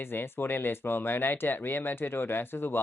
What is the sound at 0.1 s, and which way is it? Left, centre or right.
Speech, left.